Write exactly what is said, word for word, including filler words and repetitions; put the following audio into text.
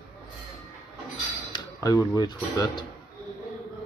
I will wait for that.